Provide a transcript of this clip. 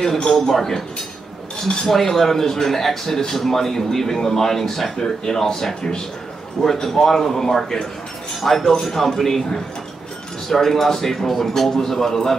Of the gold market. Since 2011, there's been an exodus of money leaving the mining sector in all sectors. We're at the bottom of a market. I built a company starting last April when gold was about